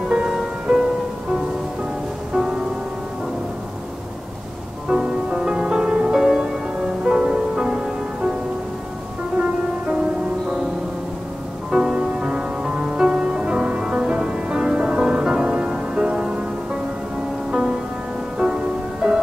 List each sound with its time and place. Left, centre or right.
0.1 s music: centre
2.3 s music: centre
4.8 s music: centre
11.7 s music: centre